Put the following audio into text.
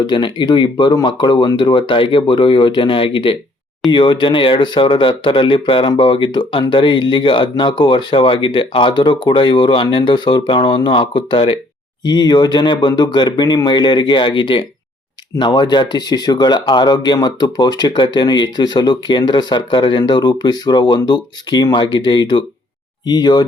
ಯೋಜನೆ. ಇದು ಇಬ್ಬರು ಮಕ್ಕಳು ಹೊಂದಿರುವ ತಾಯಿಗೆ ಬರುವ ಯೋಜನೆಯಾಗಿದೆ. ಈ ಯೋಜನೆ 2010ರಲ್ಲಿ ಪ್ರಾರಂಭವಾಗಿದ್ದು, ಅಂದರೆ ಇಲ್ಲಿಗೆ 14 ವರ್ಷವಾಗಿದೆ. ಆದರೂ ಕೂಡ ಇವರು 11,000 ರೂಪಾಯಿ ಹಣವನ್ನು ಹಾಕುತ್ತಾರೆ. ಈ ಯೋಜನೆ ಬಂದು ಗರ್ಭಿಣಿ ಮಹಿಳೆಯರಿಗೆ ಆಗಿದೆ. ನವಜಾತ ಶಿಶುಗಳ ಆರೋಗ್ಯ ಮತ್ತು ಪೌಷ್ಟಿಕತೆಯನ್ನು ಹೆಚ್ಚಿಸಲು ಕೇಂದ್ರ ಸರ್ಕಾರದಿಂದ ರೂಪಿಸಿರುವ ಒಂದು ಸ್ಕೀಮ್ ಆಗಿದೆ ಇದು. ಈ.